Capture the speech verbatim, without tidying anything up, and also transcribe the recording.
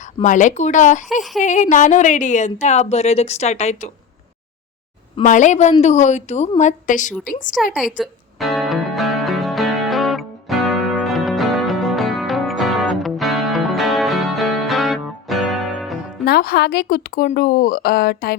ಮಳೆ ಕೂಡ ಹೇ ಹೇ ನಾನು ರೆಡಿ ಅಂತ ಬರೋದಕ್ಕೆ ಸ್ಟಾರ್ಟ್ ಆಯಿತು. ಮಳೆ ಬಂದು ಹೋಯಿತು, ಮತ್ತೆ ಶೂಟಿಂಗ್ ಸ್ಟಾರ್ಟ್ ಆಯಿತು. ನಾವು ಹಾಗೆ ಕುತ್ಕೊಂಡು ಟೈಮ್.